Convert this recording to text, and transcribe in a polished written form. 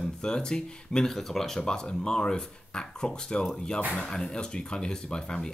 7:30. Mincha Kabbalat Shabbat and Maariv at Croxdale, Yavna and in Elstree, kindly hosted by family